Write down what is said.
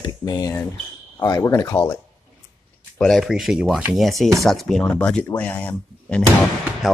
Epic, man. All right, we're going to call it. But I appreciate you watching. Yeah, see, it sucks being on a budget the way I am and how